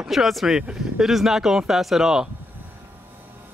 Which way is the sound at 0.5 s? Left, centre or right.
Centre.